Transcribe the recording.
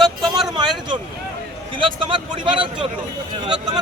তিলোত্তমার মায়ের জন্য, তিলোত্তমার পরিবারের জন্য, তিলোত্তমার।